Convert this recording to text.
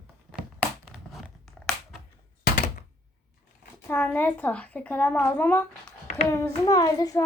Bir tane tahta kalem aldım ama kırmızı nerede şu an?